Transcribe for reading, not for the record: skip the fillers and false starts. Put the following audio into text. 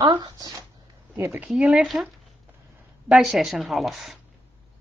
8. Die heb ik hier liggen. Bij 6,5.